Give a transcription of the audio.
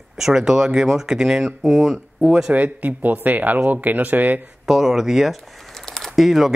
Sobre todo aquí vemos que tienen un USB tipo C, algo que no se ve todos los días. Y lo que